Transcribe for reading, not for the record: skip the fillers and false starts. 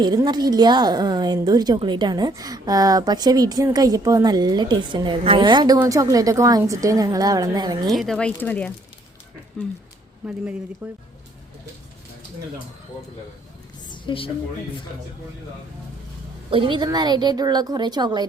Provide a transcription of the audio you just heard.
പേരൊന്നറിയില്ല, എന്തോ ഒരു ചോക്ലേറ്റ് ആണ്. പക്ഷേ വീട്ടിൽ ചെന്ന് കഴിച്ചപ്പോൾ നല്ല ടേസ്റ്റ് ഉണ്ടായിരുന്നു. അങ്ങനെ 2-3 ചോക്ലേറ്റ് ഒക്കെ വാങ്ങിച്ചിട്ട് ഞങ്ങൾ അവിടെ നിന്ന് ഇറങ്ങി. ഏതാ വൈറ്റ് മതിയാ? മതി മതി മതി, പോയി. സ്പെഷ്യൽ. ഒരുവിധം വെറൈറ്റി ആയിട്ടുള്ള കുറേ ചോക്ലേറ്റ്.